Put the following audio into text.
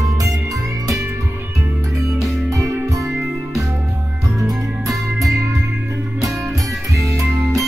(no speech)